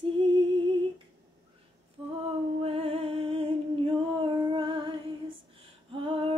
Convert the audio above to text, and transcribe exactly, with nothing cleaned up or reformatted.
Seek for when your eyes are.